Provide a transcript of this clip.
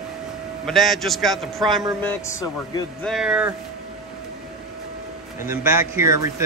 My dad just got the primer mix, so we're good there. And then back here, everything.